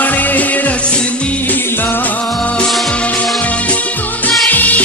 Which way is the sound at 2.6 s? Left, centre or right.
Centre.